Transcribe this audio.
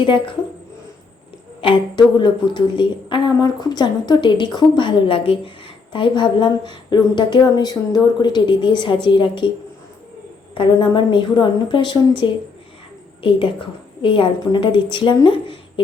দেখো এতগুলো পুতুল দিয়ে। আর আমার খুব জানো তো টেডি খুব ভালো লাগে, তাই ভাবলাম রুমটাকেও আমি সুন্দর করে টেডি দিয়ে সাজিয়ে রাখি, কারণ আমার মেহুর অন্নপ্রাশন যে। এই দেখো এই আলপনাটা দিচ্ছিলাম না,